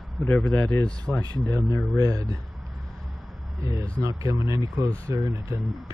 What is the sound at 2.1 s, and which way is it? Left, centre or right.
Speech, right.